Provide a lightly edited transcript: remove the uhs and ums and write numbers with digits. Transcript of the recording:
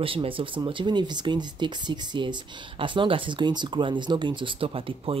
Rushing myself so much, even if it's going to take 6 years, as long as it's going to grow and it's not going to stop at the point.